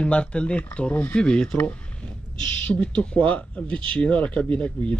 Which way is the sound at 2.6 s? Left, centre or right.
Left.